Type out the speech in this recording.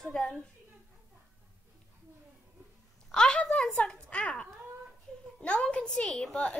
Again. I have that exact app. No one can see, but.